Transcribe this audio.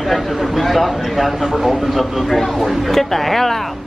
Comes to a complete stop, and the cast member opens up those doors for you. Get the hell out.